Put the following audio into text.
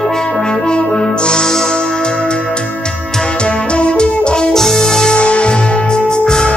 (no speech)